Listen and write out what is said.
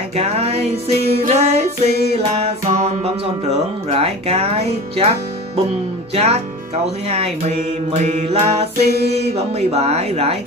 Cái si rê si la son, bấm son trưởng, rải cái chát bùm chát. Câu thứ hai mi mi la si, bấm mi bảy, rải.